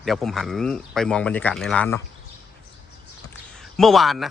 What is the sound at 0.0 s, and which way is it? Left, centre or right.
Speech, centre.